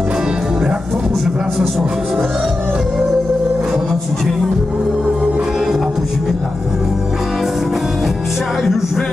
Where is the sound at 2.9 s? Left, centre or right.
Centre.